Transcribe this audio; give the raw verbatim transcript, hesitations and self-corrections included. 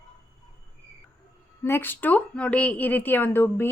Next ನೋಡಿ, ಈ ರೀತಿಯ ಒಂದು.